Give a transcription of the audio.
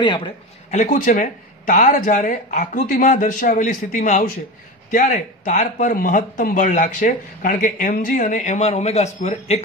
આપણે લખ્યું છે મેં, તાર જ્યારે આકૃતિમાં દર્શાવેલી સ્થિતિમાં આવશે ત્યારે તાર પર મહત્તમ બળ લાગશે, કારણ કે એમજી અને MR omega square એક.